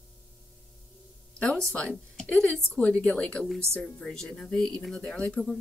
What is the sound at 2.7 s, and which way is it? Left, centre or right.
Speech, centre.